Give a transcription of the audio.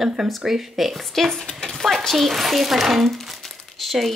Them from Screwfix, just quite cheap. See if I can show